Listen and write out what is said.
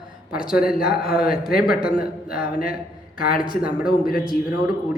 പടച്ചോനെല്ലാം എത്രയും പെട്ടെന്ന് അവനെ കാണിച്ച് നമ്മുടെ മുമ്പിലെ ജീവനോട് കൂടി.